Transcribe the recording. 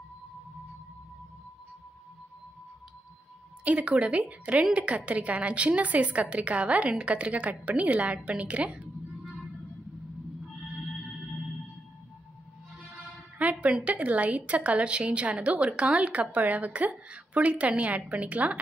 இது கூடவே 2 கத்திரிக்காய், நான் சின்ன சைஸ் கத்திரிக்காவை 2 கத்திரிக்காய் கட் பண்ணி இதில் ஆட் பண்ணிக்கிறேன். ஆட் பண்ணிட்டு இது லைட்டாக கலர் சேஞ்ச் ஆனதும் ஒரு 1/4 கப் அளவுக்கு புளி தண்ணி ஆட் பண்ணிக்கலாம்.